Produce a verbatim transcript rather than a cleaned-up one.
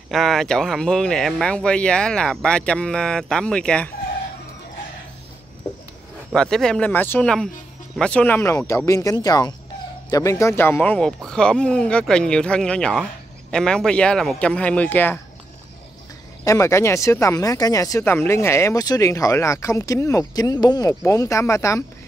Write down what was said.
À, chậu hầm hương này em bán với giá là ba trăm tám mươi k. Và tiếp theo em lên mã số năm. Mã số năm là một chậu pin cánh tròn. Chậu pin cánh tròn có một khóm rất là nhiều thân nhỏ nhỏ. Em bán với giá là một trăm hai mươi k. Em mời cả nhà sưu tầm ha, cả nhà sưu tầm liên hệ em với số điện thoại là không chín một chín bốn một bốn tám ba tám.